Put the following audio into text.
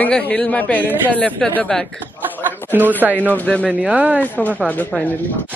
A hill, my parents are left at the back. No sign of them any. Ah, I saw my father finally.